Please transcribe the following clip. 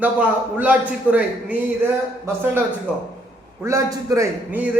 இந்தப்பா உள்ளாட்சித்துறை நீ இதை பஸ் ஸ்டாண்டை வச்சுக்கோ, உள்ளாட்சித்துறை நீ இதை.